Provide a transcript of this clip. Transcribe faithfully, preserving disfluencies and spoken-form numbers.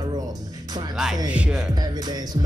Like, share. Evidence.